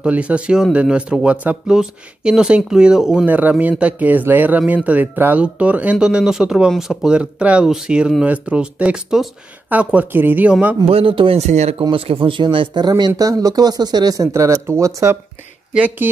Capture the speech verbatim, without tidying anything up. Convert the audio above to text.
Actualización de nuestro WhatsApp Plus y nos ha incluido una herramienta que es la herramienta de traductor, en donde nosotros vamos a poder traducir nuestros textos a cualquier idioma. Bueno, te voy a enseñar cómo es que funciona esta herramienta. Lo que vas a hacer es entrar a tu WhatsApp y aquí